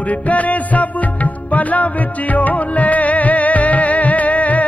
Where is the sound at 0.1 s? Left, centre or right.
Left.